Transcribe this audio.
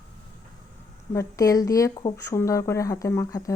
এবার তেল দিয়ে খুব সুন্দর করে হাতে মাখাতে।